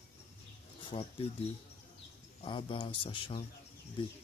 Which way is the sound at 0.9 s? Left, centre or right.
Left.